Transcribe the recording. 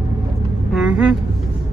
Mm-hmm.